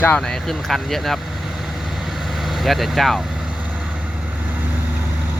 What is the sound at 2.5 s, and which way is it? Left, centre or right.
Speech, centre.